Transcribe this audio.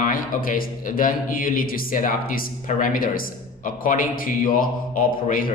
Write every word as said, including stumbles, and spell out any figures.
Okay, then you need to set up these parameters according to your operator.